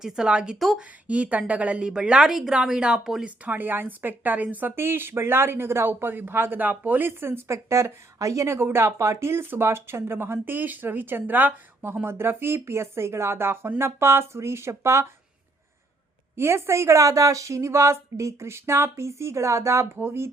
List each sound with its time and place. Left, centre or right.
0.0 s a woman's voice: centre
3.2 s speech: right
4.7 s speech: right
12.0 s a woman's voice: right
16.3 s a woman's voice: right